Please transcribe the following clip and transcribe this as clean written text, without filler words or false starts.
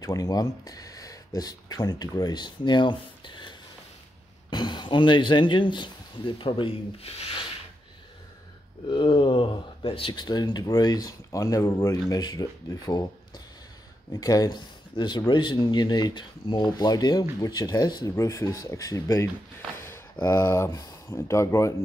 21. That's 20 degrees. Now, on these engines, they're probably about 16 degrees. I never really measured it before. Okay, there's a reason you need more blowdown, which it has. The roof has actually been